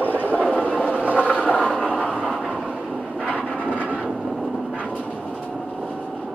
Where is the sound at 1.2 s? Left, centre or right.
Left.